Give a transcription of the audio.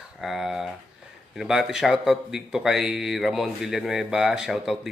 Binabati shoutout dito kay Ramon Villanueva, shoutout.